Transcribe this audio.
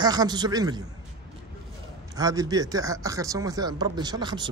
75 مليون. هذه البيع تاعها آخر سومه بربي ان شاء الله.